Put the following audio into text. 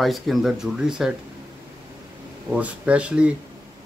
Price के अंदर jewellery set और स्पेशली।